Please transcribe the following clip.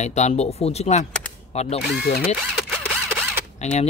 Đấy, toàn bộ full chức năng, hoạt động bình thường hết anh em.